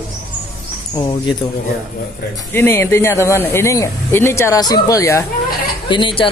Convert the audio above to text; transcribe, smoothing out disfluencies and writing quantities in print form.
Oh gitu. Ya. Ini intinya teman, ini cara simpel ya. Ini cara.